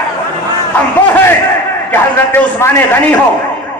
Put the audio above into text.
हम वो हैं कि हजरत उस्मान गनी हो।